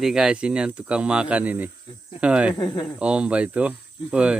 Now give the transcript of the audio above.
Ini guys, ini yang tukang makan ini. Hoi, om bah itu. Hoi.